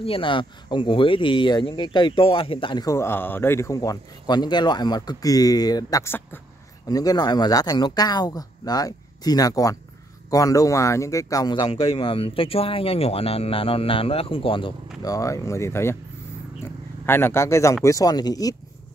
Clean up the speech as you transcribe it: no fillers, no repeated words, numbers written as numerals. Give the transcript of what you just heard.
Tất nhiên là hồng cổ Huế thì những cái cây to hiện tại thì không, ở đây thì không còn. Còn những cái loại mà cực kỳ đặc sắc, còn những cái loại mà giá thành nó cao cơ, đấy thì là còn. Còn đâu mà những cái còng dòng cây mà choi choi nho nhỏ là nó đã không còn rồi. Đấy, mọi người thì thấy nhá. Hay là các cái dòng quế son này thì ít.